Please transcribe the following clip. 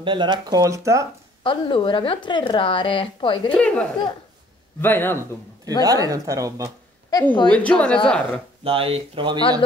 Bella raccolta. Allora, abbiamo tre rare. Poi Tre rare. Wijnaldum. Tre rare, tanta roba. E poi E giovane Hazard. Zar. Dai, trovami.